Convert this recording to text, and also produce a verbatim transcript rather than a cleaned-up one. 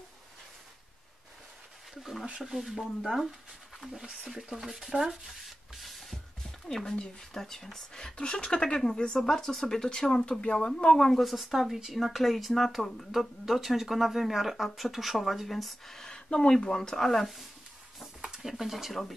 Tego naszego bonda. Zaraz sobie to wytrę. Tu nie będzie widać, więc troszeczkę, tak jak mówię, za bardzo sobie docięłam to białe. Mogłam go zostawić i nakleić na to, do, dociąć go na wymiar, a przetuszować, więc no mój błąd, ale jak będziecie robić,